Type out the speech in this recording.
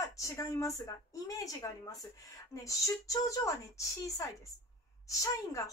違いますが、イメージがあります。ね、出張所はね、小さいです。社員が